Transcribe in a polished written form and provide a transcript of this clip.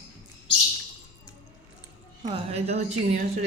হ্যাঁ, এই দেখো চিংড়ি মাছের।